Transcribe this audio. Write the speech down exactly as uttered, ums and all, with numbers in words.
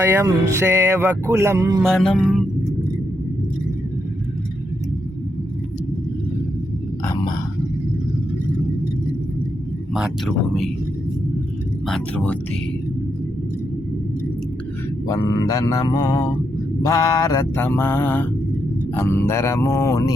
స్వయం సేవకులం మనం. అమ్మ మాతృభూమి, మాతృమూర్తి, వందనమో భారతమా, అందరము.